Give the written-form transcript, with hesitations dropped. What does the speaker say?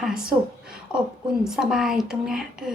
ผาสุกอบอุ่นสบายตรงเนี้ย